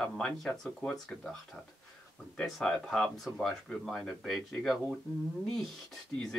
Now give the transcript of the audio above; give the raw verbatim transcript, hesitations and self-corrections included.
Mancher zu kurz gedacht hat. Und deshalb haben zum Beispiel meine Baitjigger-Ruten nicht diese